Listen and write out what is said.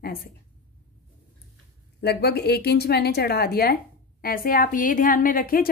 ऐसे लगभग 1 इंच मैंने चढ़ा दिया है। ऐसे आप ये ध्यान में रखें।